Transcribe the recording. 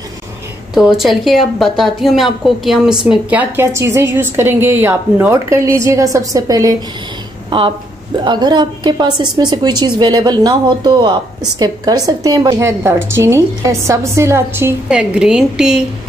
तो चलिए अब बताती हूँ मैं आपको कि हम इसमें क्या क्या चीज़ें यूज़ करेंगे। ये आप नोट कर लीजिएगा। सबसे पहले आप अगर आपके पास इसमें से कोई चीज़ अवेलेबल ना हो तो आप स्किप कर सकते हैं। है दालचीनी, है सब्ज़ इलायची, है ग्रीन टी।